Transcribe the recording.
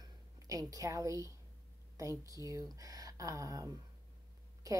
And Callie, thank you.